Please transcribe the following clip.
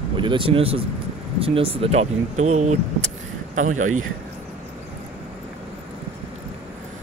我觉得清真寺的照片都大同小异。